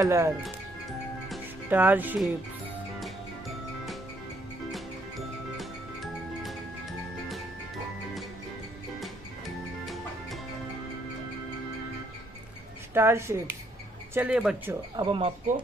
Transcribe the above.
Colour, star shape, star shape. चलिए बच्चों, अब हम आपको।